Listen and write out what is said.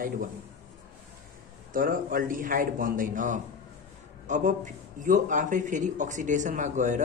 बन्यो, तर अल्डिहाइड बन्दैन। अब यो आफै फेरि अक्सिडेसनमा गएर।